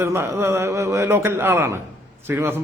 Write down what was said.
Local ആളാണ് ശ്രീനിവാസൻ.